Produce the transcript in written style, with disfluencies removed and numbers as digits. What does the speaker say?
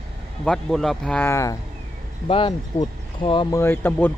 วัดบุรพา บ้านกุดคอเมยตำบล